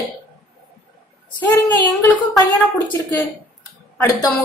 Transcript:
சரிங்க, எங்களுக்கும் பையனை பிடிச்சிருக்கு. அடுத்த.